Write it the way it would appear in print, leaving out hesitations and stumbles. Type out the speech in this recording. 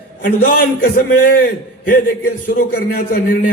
अनुदान कसं मिळेल हे देखील सुरू करण्याचा निर्णय.